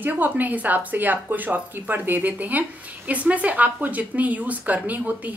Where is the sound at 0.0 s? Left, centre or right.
Right.